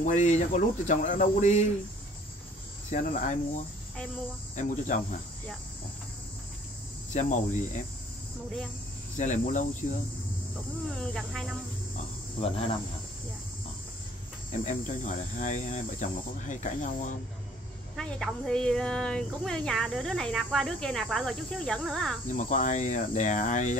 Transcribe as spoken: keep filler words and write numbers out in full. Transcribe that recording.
Mới đi cho có lút thì chồng đã đâu có đi. Xe nó là ai mua? Em mua. Em mua cho chồng hả? Dạ. Xe màu gì em? Màu đen. Xe này mua lâu chưa? Cũng gần hai năm. À, gần hai năm hả? Dạ. À. Em em cho anh hỏi là hai hai vợ chồng nó có hay cãi nhau không? Hai vợ chồng thì cũng như nhà đứa, đứa này nạt qua đứa kia nạt lại rồi chút xíu giỡn nữa à. Nhưng mà có ai đè ai?